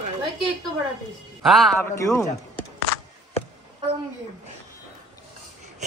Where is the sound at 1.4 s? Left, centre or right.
Centre.